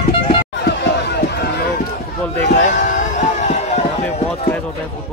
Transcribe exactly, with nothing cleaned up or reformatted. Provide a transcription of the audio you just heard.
लोग फुटबॉल देख रहे हैं, यहाँ पे बहुत क्रेज होता है फुटबॉल।